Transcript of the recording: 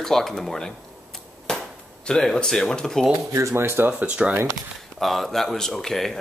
O'clock in the morning. Today, let's see, I went to the pool. Here's my stuff, it's drying. That was okay.